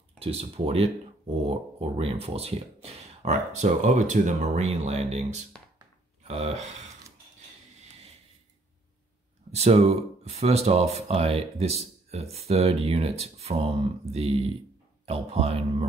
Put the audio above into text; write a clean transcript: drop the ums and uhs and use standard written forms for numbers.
to support it or reinforce here. All right, so over to the Marine landings. So first off, this third unit from the Alpine.